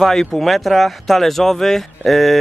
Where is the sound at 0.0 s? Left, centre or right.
Centre.